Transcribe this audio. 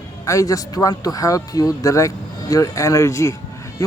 I just want to help you direct your energy. Yung